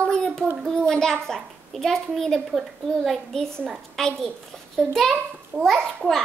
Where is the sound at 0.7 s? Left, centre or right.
Centre.